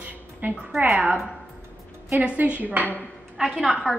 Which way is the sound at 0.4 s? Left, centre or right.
Right.